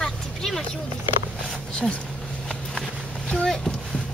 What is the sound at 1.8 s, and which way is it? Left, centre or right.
Speech, centre.